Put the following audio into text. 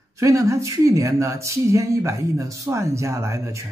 所以呢，他去年呢7100亿呢算下来的权。